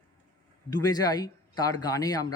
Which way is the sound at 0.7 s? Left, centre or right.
Centre.